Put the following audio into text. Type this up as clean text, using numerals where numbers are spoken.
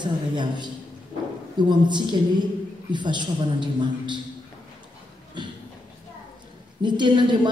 Tsirairay avy. Eo amintsika anie ny fahasoavan'Andriamanitra. Ny tenin'Andriamanitra.